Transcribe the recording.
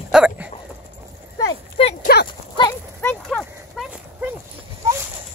Over. Finn, Finn, come. Finn, Finn, come. Finn, Finn, Finn.